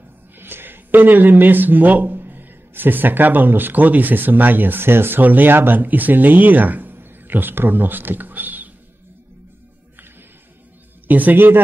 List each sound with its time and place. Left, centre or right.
0.4 s speech: right
11.1 s a man's voice: right